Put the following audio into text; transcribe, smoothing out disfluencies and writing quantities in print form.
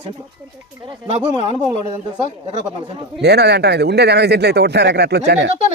నా భూమి అనుభవంలో ఉండేది ఎంత తెలుసా? ఎకరా 14 సెంట్లు. నేను అదే అంటాను, ఇది ఉండేది 80 సెంట్లు అయితే 1.5 ఎకరా ఎట్లా వచ్చాను?